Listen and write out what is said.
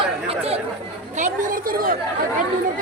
Convener.